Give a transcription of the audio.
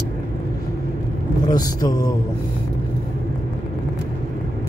Po prostu.